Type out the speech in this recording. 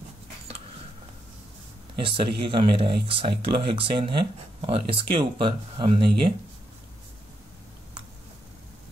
इस तरीके का मेरा एक साइक्लोहेक्सेन है और इसके ऊपर हमने ये।